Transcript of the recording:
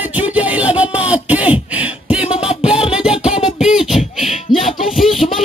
Chunje ilago maki timo maber ne jakom abich nyaka ofis.